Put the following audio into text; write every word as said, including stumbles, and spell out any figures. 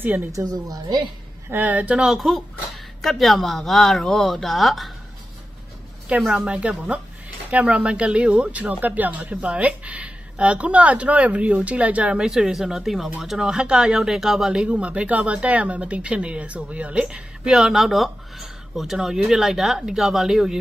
စီကနေကြိုဆိုပါတယ်အဲကျွန်တော်အခုကပ်ပြမှာကတော့ဒါကင်မရာမန်ကတ်ပေါ့နော်ကင်မရာမန်ကတ်လေးကိုကျွန်တော်ကပ်ပြမှာဖြစ်ပါတယ်အဲခုနကကျွန်တော်ရဲ့ဗီဒီယိုကြည့်လိုက်ကြတဲ့မိတ်ဆွေတွေဆိုတော့သိမှာပေါ့ကျွန်တော်ဟက်ကရောက်တဲ့ကာဗာလေးခုမှာဘယ်ကာဗာတပ်ရမယ်မသိဖြစ်နေတယ်ဆိုပြီးတော့လေပြီးတော့နောက်တော့ဟိုကျွန်တော်ရွေးပြလိုက်တာဒီကာဗာလေးကိုရွေး။